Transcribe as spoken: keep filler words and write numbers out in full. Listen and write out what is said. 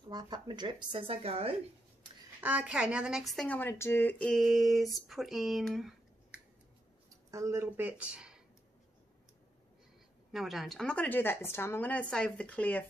Wipe up my drips as I go. Okay, now the next thing I want to do is put in a little bit. No, I don't. I'm not going to do that this time. I'm going to save the clear.